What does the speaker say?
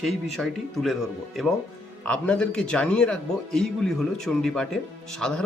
সেই বিষয়টি তুলে ধরব এবং আপনাদেরকে জানিয়ে রাখবো এইগুলি হলো চণ্ডীপাঠের সাধারণ।